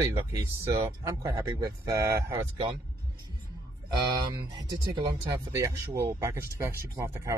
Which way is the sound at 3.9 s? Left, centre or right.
Centre.